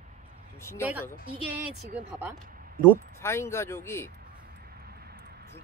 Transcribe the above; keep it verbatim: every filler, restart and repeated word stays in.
좀 신경 내가 써서. 이게 지금 봐봐. Nope. 사 인 가족이.